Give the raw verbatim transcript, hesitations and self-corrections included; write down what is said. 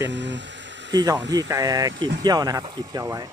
เป็น ที่เจ้าของที่แกขีดเที่ยวนะครับ ขีดเที่ยวไว้